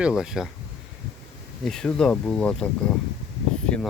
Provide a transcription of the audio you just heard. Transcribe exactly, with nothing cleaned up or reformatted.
І сюди була така стіна.